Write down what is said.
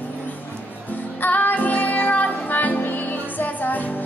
I here on my knees as I